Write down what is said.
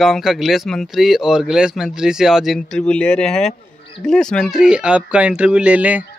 गांव का ग्लेस मंत्री और ग्लेस मंत्री से आज इंटरव्यू ले रहे हैं। ग्लेस मंत्री, आपका इंटरव्यू ले लें।